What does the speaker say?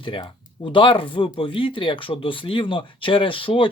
Удар в повітря, якщо дослівно, через що?